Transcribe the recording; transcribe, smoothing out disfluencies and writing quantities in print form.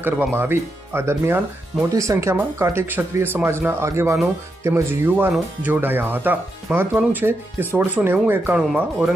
કરવામાં આવી. આ દરમિયાન મોટી સંખ્યામાં કાઠી ક્ષત્રિય સમાજના આગેવાનો તેમજ યુવાનો જોડાયા હતા. મહત્વનું છે કે 1690-91માં.